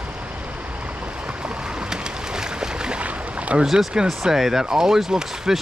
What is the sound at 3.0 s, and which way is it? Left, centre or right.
Boat, right.